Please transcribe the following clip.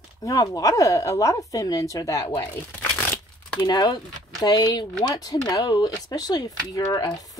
You know, a lot of feminines are that way. You know, they want to know, especially if you're a